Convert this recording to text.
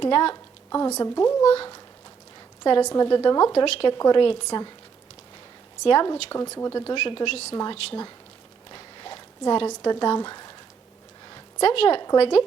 О, забула. Зараз ми додамо трошки кориця. З яблучком це буде дуже-дуже смачно. Зараз додам. Це вже кладіть.